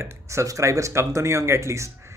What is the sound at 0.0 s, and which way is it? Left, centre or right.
Speech, right.